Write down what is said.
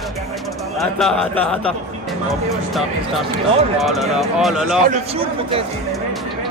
Attends, attends, attends. Oh putain, putain, putain. Oh là là, oh là là. Oh, le fuel peut-être.